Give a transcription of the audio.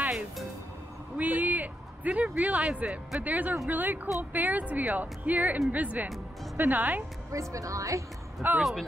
Guys, we didn't realize it, but there's a really cool Ferris wheel here in Brisbane. Brisbane Eye? Brisbane Eye. The Brisbane